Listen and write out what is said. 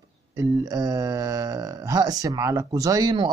هقسم على cosine.